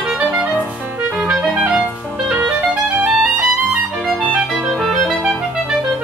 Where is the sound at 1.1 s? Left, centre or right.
Centre.